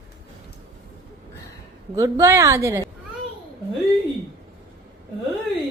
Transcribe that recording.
Good boy Aadhiran.